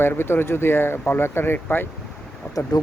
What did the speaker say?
এর ভিতরে যদি ভালো একটা রেট পাই, অর্থাৎ।